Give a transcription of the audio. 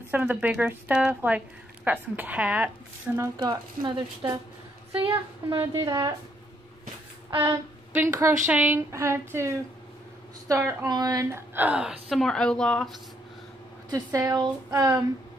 Some of the bigger stuff, like I've got some cats and I've got some other stuff. So yeah, I'm gonna do that. Been crocheting. I had to start on some more Olafs to sell.